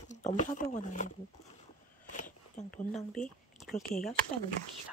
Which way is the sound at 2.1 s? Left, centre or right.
Centre.